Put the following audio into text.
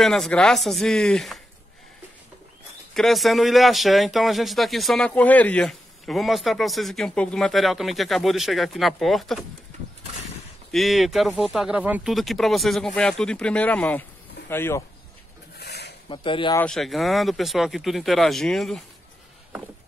Nas graças e crescendo o Ilê Axé. Então a gente tá aqui só na correria. Eu vou mostrar pra vocês aqui um pouco do material também que acabou de chegar aqui na porta. E eu quero voltar gravando tudo aqui pra vocês acompanhar tudo em primeira mão. Aí, ó. Material chegando, o pessoal aqui tudo interagindo.